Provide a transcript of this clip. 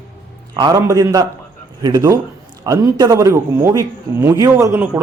ಆರಂಭದಿಂದ ಹಿಡಿದು ಅಂತ್ಯದವರೆಗೂ, ಮೂವಿ ಮುಗಿಯೋವರೆಗೂ ಕೂಡ.